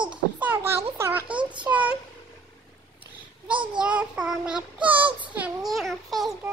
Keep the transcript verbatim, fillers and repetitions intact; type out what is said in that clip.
So guys, this is our intro video for my page. I'm new on Facebook.